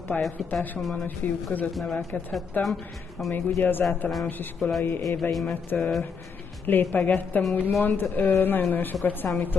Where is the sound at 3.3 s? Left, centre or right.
Left.